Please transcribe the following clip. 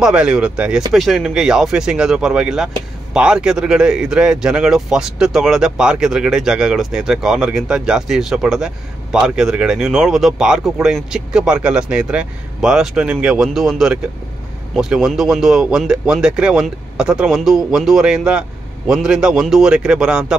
Value ಇರುತ್ತೆ. Especially ನಿಮಗೆ ಯಾವ ಫೇಸಿಂಗ್ ಆದರೂ ಪರವಾಗಿಲ್ಲ, ಪಾರ್ಕ್ ಎದುರುಗಡೆ ಇದ್ದರೆ ಜನಗಳು ಫಸ್ಟ್ ತೊಗೊಳ್ಳೋದೇ ಪಾರ್ಕ್ ಎದುರುಗಡೆ ಜಾಗಗಳು ಸ್ನೇಹಿತರೆ. ಕಾರ್ನರ್ಗಿಂತ ಜಾಸ್ತಿ ಇಷ್ಟಪಡೋದೆ ಪಾರ್ಕ್ ಎದುರುಗಡೆ. ನೀವು ನೋಡ್ಬೋದು, ಪಾರ್ಕು ಕೂಡ ಏನು ಚಿಕ್ಕ ಪಾರ್ಕ್ ಅಲ್ಲ ಸ್ನೇಹಿತರೆ, ಭಾಳಷ್ಟು ನಿಮಗೆ ಒಂದು ಒಂದೂವರೆ ಮೋಸ್ಟ್ಲಿ ಒಂದು ಒಂದು ಒಂದು ಒಂದು ಎಕರೆ, ಒಂದು ಹತ್ತತ್ರ ಒಂದೂವರೆಯಿಂದ 1ರಿಂದ 1.5 ಎಕರೆ ಬರೋ ಅಂಥ.